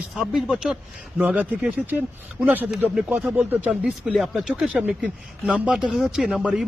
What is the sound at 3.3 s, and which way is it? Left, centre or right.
Speech, right.